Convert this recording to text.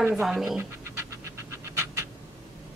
On me.